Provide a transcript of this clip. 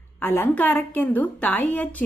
ಅಲಂಕಾರಕ್ಕೆಂದು ತಾಯಿಯ.